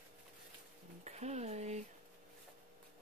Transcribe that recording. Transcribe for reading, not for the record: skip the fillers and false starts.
Okay.